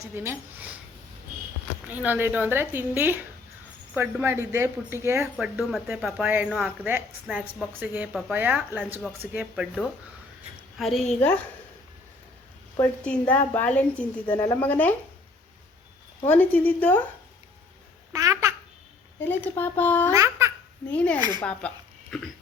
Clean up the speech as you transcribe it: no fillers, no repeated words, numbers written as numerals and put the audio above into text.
ಹಚ್ಚಿದ್ದೀನಿ. ಇನ್ನೊಂದೇನು ಅಂದರೆ ತಿಂಡಿ ಪಡ್ಡು ಮಾಡಿದ್ದೆ ಪುಟ್ಟಿಗೆ. ಪಡ್ಡು ಮತ್ತು ಪಪಾಯ ಹಣ್ಣು ಹಾಕಿದೆ. ಸ್ನ್ಯಾಕ್ಸ್ ಬಾಕ್ಸಿಗೆ ಪಪಾಯ, ಲಂಚ್ ಬಾಕ್ಸಿಗೆ ಪಡ್ಡು. ಹರಿ ಈಗ ಪಡ್ಡು ತಿಂದ, ಬಾಳೆಹಣ್ಣು ತಿಂತಿದ್ದಾನಲ್ಲ ಮಗನೇ. ಓನಿ ತಿಂದಿದ್ದು? ಎಲ್ಲೈತು ಪಾಪ? ನೀನೇ ಅದು ಪಾಪ.